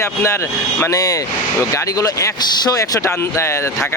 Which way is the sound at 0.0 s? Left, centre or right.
Left.